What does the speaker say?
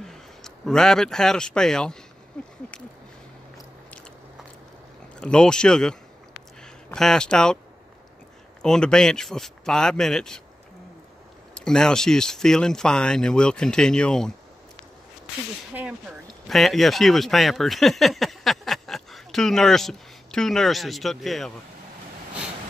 Rabbit had a spell. Low sugar. Passed out on the bench for 5 minutes. Now she's feeling fine and will continue on. She was pampered. Yeah, she was pampered. Two nurses took care of her.